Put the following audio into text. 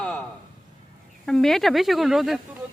মেয়েটা বেশিক্ষণ রোদে।